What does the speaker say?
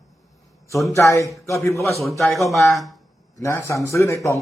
สนใจก็พิมพ์คำว่าสนใจเข้ามานะสั่งซื้อในกล่อง